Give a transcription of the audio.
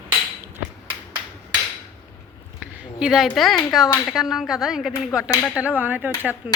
ఇదైతే ఇంకా వంటకన్నాం కదా, ఇంకా దీనికి గొట్టం పెట్టాలి, వాన అయితే వచ్చేస్తుంది.